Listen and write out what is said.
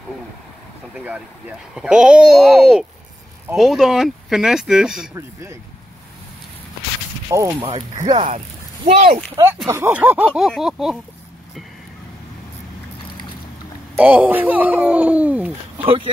Ooh, something got it. Yeah. Got it. Oh! Hold on. Finesse this. Something pretty big. Oh my God. Whoa! Oh! Okay.